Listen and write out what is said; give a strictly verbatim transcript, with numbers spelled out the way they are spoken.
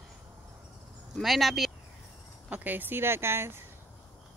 Might not be. Okay, see that, guys?